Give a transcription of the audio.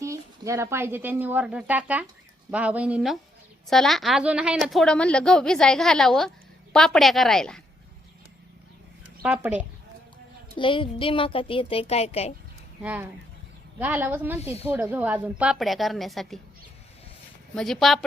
ज्याला पाहिजे त्यांनी ऑर्डर टाका भाऊ बहिणींनो. चला, अजून आहे ना थोडं म्हणलं गहू भिजाय घालावं पापड्या करायला, पापड्या. लय दिमागात येतंय काय काय. हा, घालावंच म्हणते थोडं गहू अजून पापड्या करण्यासाठी, म्हणजे पापड्या.